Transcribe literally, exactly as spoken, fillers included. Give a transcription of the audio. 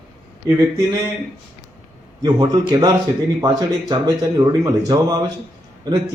એ વ્યક્તિને જે હોટલ કેદાર છે તેની પાછળ એક ચાર બાય ચારની ઓરડીમાં લઈ જવામાં આવે છે અને.